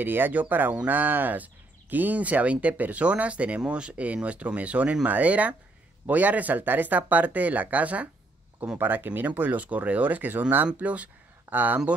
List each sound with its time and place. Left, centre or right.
0.0 s speech: right
8.7 s speech: right